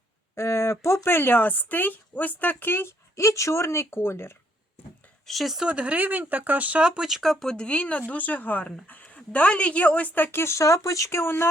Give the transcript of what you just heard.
Попелястий, ось такий, і чорний колір. 600 гривень така шапочка подвійна, дуже гарна. Далі є ось такі шапочки у нас.